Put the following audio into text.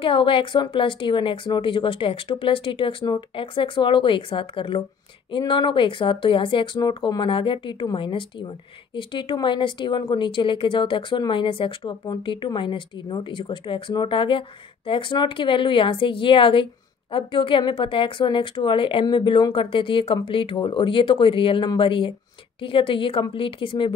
क्या होगा, x one plus t one x naught is equals to x two plus t two x naught। X x वालों को एक साथ कर लो, इन दोनों को एक साथ, तो यहाँ से x not common आ गया t two minus t one। इस t two minus t one को नीचे लेके जाओ तो x one minus x two upon t two minus t naught is equals to x naught आ गया। तो एक्स not की वैल्यू यहाँ से ये आ गई। अब क्योंकि हमें पता है x one x to वाले एम में बिलोंग करते थे, ये कंप्लीट होल और ये तो कोई रियल नंबर ही है, ठीक है, तो ये कंप्लीट किस में।